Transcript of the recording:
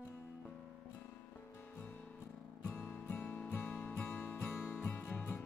(no speech)